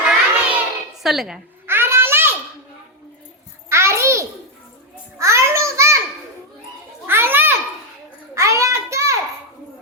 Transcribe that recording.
சொல்லுங்க. அரலை, அரி, அழுவம், அழக், அழகர்.